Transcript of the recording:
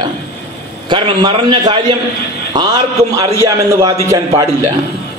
കാരണം മറഞ്ഞ കാര്യം ആർക്കും അറിയാമെന്ന് വാദിക്കാൻ പാടില്ല.